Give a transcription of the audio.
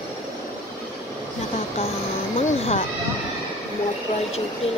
Nakakamangha ang mga project nila.